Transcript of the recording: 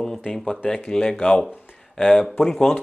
Num tempo até que legal. Por enquanto,